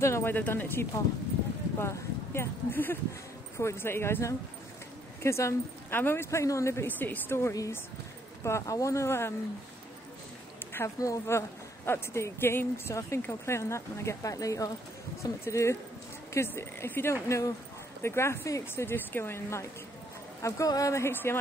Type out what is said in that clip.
Don't know why they've done it cheaper, but yeah. Thought I'd just let you guys know. Because I'm always playing on Liberty City Stories, but I want to have more of a up-to-date game, so I think I'll play on that when I get back later. Something to do. Because if you don't know, the graphics are just going like... I've got a HDMI.